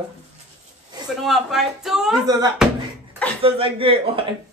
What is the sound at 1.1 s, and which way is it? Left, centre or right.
A man's voice, centre.